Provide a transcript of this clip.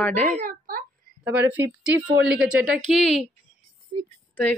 তারপরে 54 লিখেছো, এটা কি? তো।